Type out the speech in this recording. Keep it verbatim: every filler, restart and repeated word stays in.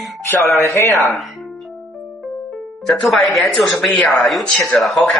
漂亮的很呀。这头发一编就是不一样了，有气质了，好看。